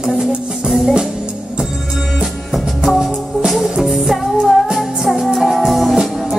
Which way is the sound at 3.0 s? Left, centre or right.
Centre.